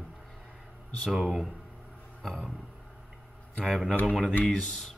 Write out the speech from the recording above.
So I have another one of these.